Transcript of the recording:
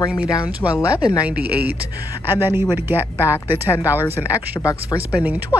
Bring me down to $11.98, and then you would get back the $10 in extra bucks for spending 20.